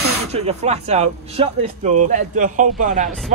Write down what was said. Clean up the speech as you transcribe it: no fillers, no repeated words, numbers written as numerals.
Pull the trigger flat out, shut this door, let it do a whole burnout.